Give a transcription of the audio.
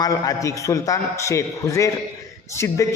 Atiq Sultan, Shaikh Huzair Siddiqui.